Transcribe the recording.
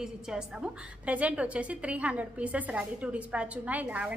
ఇచ్చేస్తాము. ప్రజెంట్ వచ్చేసి 300 pieces ready to dispatch ఉన్నాయి.